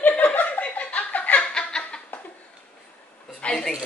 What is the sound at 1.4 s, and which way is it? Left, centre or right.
Snicker, left.